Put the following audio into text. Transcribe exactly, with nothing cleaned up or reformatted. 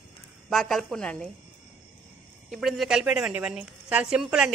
బాగా కలుపుకున్నాండి. ఇప్పుడు ఇందులో కలిపేయడం అండి. ఇవన్నీ చాలా సింపుల్ అండి.